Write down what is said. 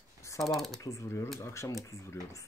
Sabah 30 vuruyoruz, akşam 30 vuruyoruz.